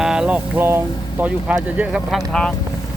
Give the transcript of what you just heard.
ลอกคลองตอยูคาจะเยอะครับข้างทาง